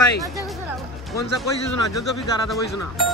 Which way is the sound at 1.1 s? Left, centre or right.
Left.